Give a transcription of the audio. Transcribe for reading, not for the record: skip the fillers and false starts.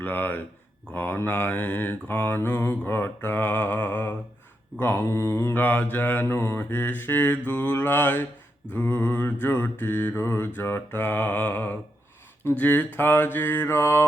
ঘনায় ঘন ঘটা, গঙ্গা যেন হেসে দুলায় ধূর্জটির জটা। যেথা যে।